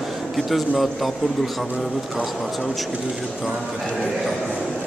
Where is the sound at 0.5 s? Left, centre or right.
Centre.